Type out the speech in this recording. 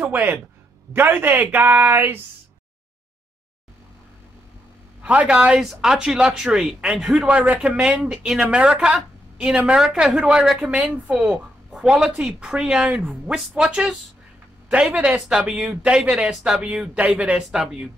Web. Go there, guys. Hi guys, Archie Luxury, and who do I recommend in America? In America, who do I recommend for quality pre-owned wristwatches? David SW, David SW, David SW.